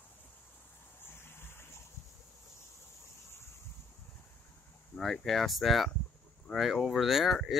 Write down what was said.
Right past that, right over there